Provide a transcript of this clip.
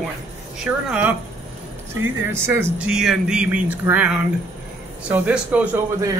Sure enough, see there it says GND means ground. So this goes over there.